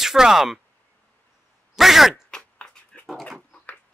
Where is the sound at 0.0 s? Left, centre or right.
Centre.